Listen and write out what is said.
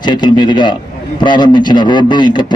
చేతుల మీదుగా ప్రారంభించిన రోడ్డు ఇంకా.